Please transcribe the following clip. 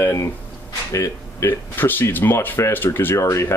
Then it proceeds much faster because you already